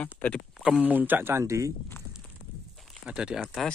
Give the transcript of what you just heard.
Jadi kemuncak candi ada di atas.